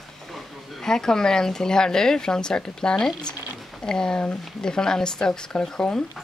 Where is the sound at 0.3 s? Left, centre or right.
Centre.